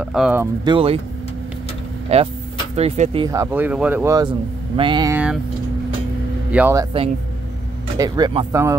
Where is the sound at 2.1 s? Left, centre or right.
Right.